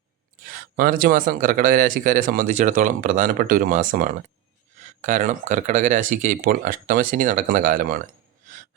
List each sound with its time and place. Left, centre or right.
0.8 s speech: right